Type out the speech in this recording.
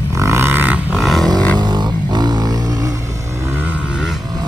(no speech)